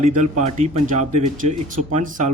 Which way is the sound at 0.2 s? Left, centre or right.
Centre.